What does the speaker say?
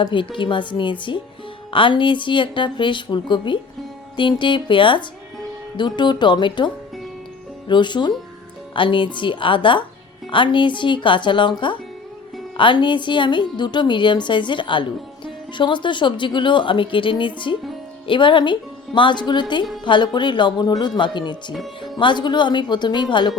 ভেটকি মাছ নিয়েছি, আর নিয়েছি একটা ফ্রেশ ফুলকপি, 3টে পেঁয়াজ, দুটো টমেটো, রসুন, আর নিয়েছি আদা, আর নিয়েছি কাঁচা লঙ্কা, আর নিয়েছি আমি দুটো মিডিয়াম সাইজের আলু। সমস্ত সবজিগুলো আমি কেটে নিচ্ছি। এবার আমি মাছগুলোতে ভালো করে লবণ হলুদ মাখিয়ে নিচ্ছি। মাছগুলো আমি প্রথমেই ভালো।